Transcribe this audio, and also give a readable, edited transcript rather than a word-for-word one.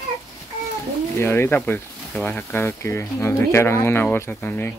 Y ahorita pues se va a sacar que nos echaron en una bolsa también.